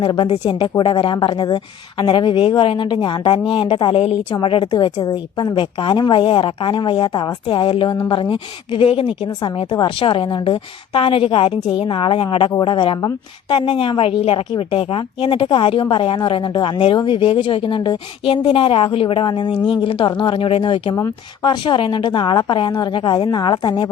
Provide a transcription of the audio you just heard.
നിർബന്ധിച്ച് എന്റെ കൂടെ വരാൻ പറഞ്ഞത്? അന്നേരം വിവേക് പറയുന്നുണ്ട്, ഞാൻ തന്നെയാണ് എന്റെ തലയിൽ ഈ ചുമടെടുത്ത് വെച്ചത്, ഇപ്പം വെക്കാനും വയ്യ ഇറക്കാനും വയ്യാത്ത അവസ്ഥയായല്ലോ എന്നും പറഞ്ഞ് വിവേക് നിൽക്കുന്ന സമയത്ത് വർഷം പറയുന്നുണ്ട്, താനൊരു കാര്യം ചെയ്യും, നാളെ ഞങ്ങളുടെ കൂടെ വരുമ്പം തന്നെ ഞാൻ വഴിയിൽ ഇറക്കി വിട്ടേക്കാം, എന്നിട്ട് കാര്യവും പറയാമെന്ന് പറയുന്നുണ്ട്. അന്നേരവും വിവേക് ചോദിക്കുന്നുണ്ട്, എന്തിനാ രാഹുൽ ഇവിടെ വന്നെന്ന് ഇനിയെങ്കിലും തുറന്നു പറഞ്ഞൂടെ എന്ന് ചോദിക്കുമ്പം വർഷം പറയുന്നുണ്ട്, നാളെ പറയാമെന്ന് പറഞ്ഞ കാര്യം നാളെ തന്നെ.